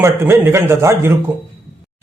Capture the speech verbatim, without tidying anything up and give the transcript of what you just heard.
மட்டுமே நிகழ்ந்ததா இருக்கும்.